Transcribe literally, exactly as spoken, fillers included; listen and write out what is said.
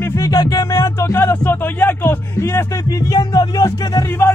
Significa que me han tocado sotoyacos y le estoy pidiendo a Dios que derribar.